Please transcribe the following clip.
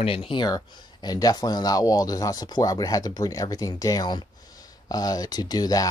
In here, and definitely on that wall does not support. I would have had to bring everything down to do that.